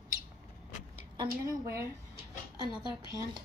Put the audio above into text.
I'm gonna wear another pant.